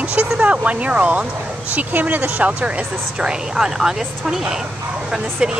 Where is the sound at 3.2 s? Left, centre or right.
Centre.